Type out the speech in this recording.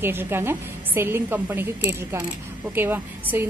கேட்டிருக்காங்க, செல்லிங் கம்பெனிக்கும் கேட்டிருக்காங்க. ஓகேவா? ஸோ.